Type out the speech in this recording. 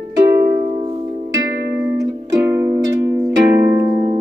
(no speech)